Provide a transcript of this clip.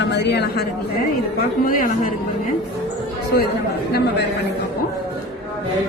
மாதிரி அழகா இருக்குல்ல? இது பார்க்கும்போதே அழகா இருக்கு பாருங்க. ஸோ இது நம்ம வேர் பண்ணி பார்ப்போம்.